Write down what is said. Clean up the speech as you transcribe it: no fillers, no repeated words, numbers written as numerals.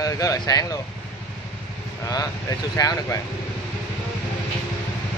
Rất là sáng luôn. Đó, đây số 6 nè các bạn.